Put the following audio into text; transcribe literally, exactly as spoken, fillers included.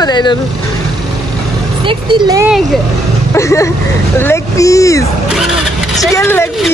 Sexy leg. Leg piece. Chicken leg piece.